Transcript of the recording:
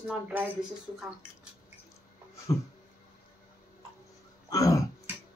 Not dry, this is sukha.